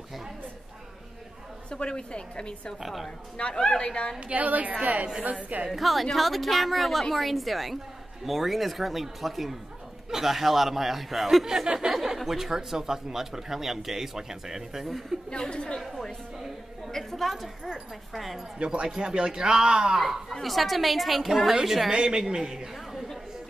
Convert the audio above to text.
Okay. So what do we think? I mean, so far. Not overly done? It looks good. It looks good. Colin, tell the camera what Maureen's doing. Maureen is currently plucking the hell out of my eyebrows, which hurts so fucking much, but apparently I'm gay, so I can't say anything. No, we just have a voice. It's allowed to hurt, my friend. No, but I can't be like, ah! You just have to maintain composure. Maureen is naming me.